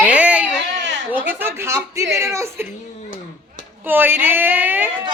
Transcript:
এই ও কিন্তু ঘাপটি মেরে রয়েছে। কই রে?